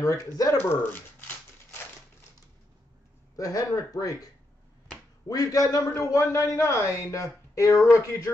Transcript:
Henrik Zetterberg. The Henrik break. We've got number to 199, a rookie